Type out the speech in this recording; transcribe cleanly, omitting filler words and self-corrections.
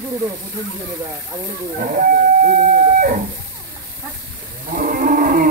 গরুটা প্রথম দিয়ে নেবা। আমার গরু।